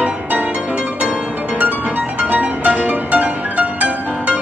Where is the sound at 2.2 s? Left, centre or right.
Right.